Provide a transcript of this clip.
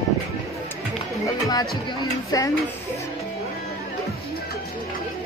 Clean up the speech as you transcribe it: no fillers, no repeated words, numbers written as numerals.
अभी मैं आ चुकी हूँ इंसेंस।